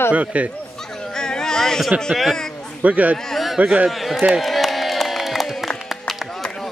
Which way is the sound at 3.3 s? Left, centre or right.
Centre.